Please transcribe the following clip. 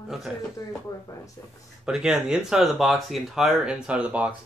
1, 2, 3, 4, 5, 6. But again, the inside of the box, the entire inside of the box